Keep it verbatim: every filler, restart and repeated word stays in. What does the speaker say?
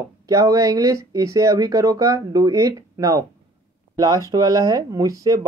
क्या होगा इंग्लिश इसे अभी करो का? Do it now. Last वाला है मुझसे।